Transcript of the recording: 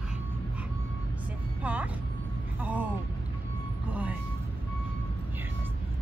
Sit, paw. Oh, good. Here, listen.